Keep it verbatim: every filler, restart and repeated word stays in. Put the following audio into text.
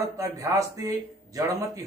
अभ्यास ते जड़मति।